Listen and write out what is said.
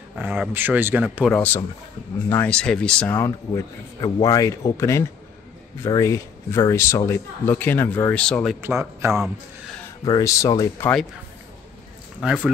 I'm sure it's going to put out some nice heavy sound with a wide opening. Very, very solid looking and very solid plot, very solid pipe. Now if we